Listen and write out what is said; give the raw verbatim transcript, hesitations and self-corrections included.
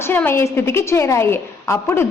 నాశనమయ్యే స్థితికి చేరాయి. అప్పుడు.